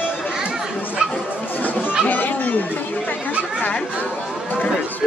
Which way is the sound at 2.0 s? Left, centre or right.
Left.